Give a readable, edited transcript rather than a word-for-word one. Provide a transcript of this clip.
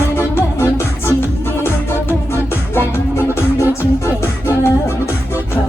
와요, 집에 놀러와요. 라면 끓여줄게요.